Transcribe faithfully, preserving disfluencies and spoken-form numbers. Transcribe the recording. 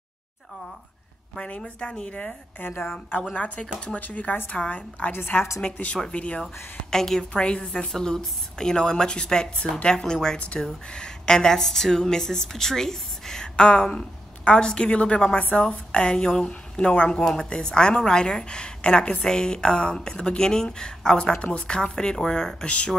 To all. My name is Donita, and um, I will not take up too much of you guys' time. I just have to make this short video and give praises and salutes, you know, and much respect to definitely where it's due, and that's to Missus Patrice. Um, I'll just give you a little bit about myself, and you'll know where I'm going with this. I am a writer, and I can say um, in the beginning, I was not the most confident or assured.